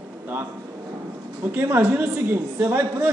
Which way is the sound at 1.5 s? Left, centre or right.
Right.